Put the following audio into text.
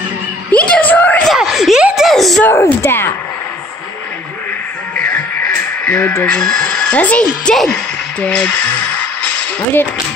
He deserved that! He deserved that! No, he doesn't. Yes, he did! Did. No, he did.